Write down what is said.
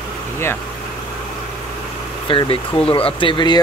Yeah. Figured it'd be a cool little update video.